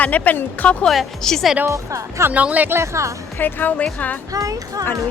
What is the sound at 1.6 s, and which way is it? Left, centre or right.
Speech, right.